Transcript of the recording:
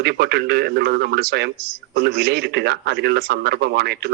ബോധ്യപ്പെട്ടിട്ടുണ്ട് എന്നുള്ളത് നമ്മൾ സ്വയം ഒന്ന് വിലയിരുത്തുക. അതിനുള്ള സന്ദർഭമാണ് ഏറ്റവും.